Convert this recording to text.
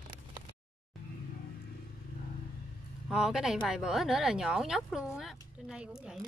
Ồ, cái này vài bữa nữa là nhổ nhóc luôn á. Trên đây cũng vậy nữa.